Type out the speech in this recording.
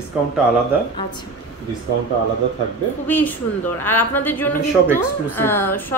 ডিসকাউন্টটা আলাদা। আচ্ছা, ডিসকাউন্টটা আলাদা থাকবে। খুবই সুন্দর। আর আপনাদের জন্য সব এক্সক্লুসিভ।